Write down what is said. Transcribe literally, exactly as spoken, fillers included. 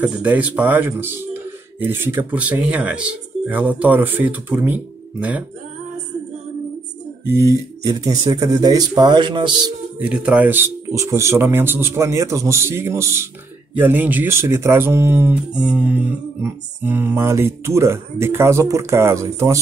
De dez páginas, ele fica por cem reais. É um relatório feito por mim, né? E ele tem cerca de dez páginas, ele traz os posicionamentos dos planetas nos signos, e além disso ele traz um, um, uma leitura de casa por casa. Então